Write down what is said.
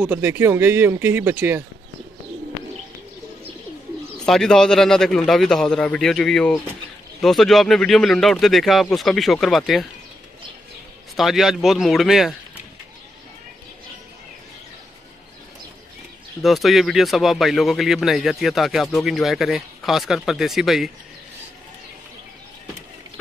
कबूतर देखे होंगे, ये उनके ही बच्चे हैं। साजी दिखाओ ज़रा ना, देख लुंडा भी दिखाओ ज़रा वीडियो जो भी हो। दोस्तों जो आपने वीडियो में लुंडा उठते देखा, आपको उसका भी शौक करवाते हैं। उस्ताद जी आज बहुत मूड में है। दोस्तों ये वीडियो सब आप भाई लोगों के लिए बनाई जाती है ताकि आप लोग इंजॉय करें, खासकर परदेसी भाई।